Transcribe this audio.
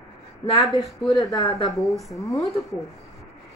Na abertura da bolsa, muito pouco.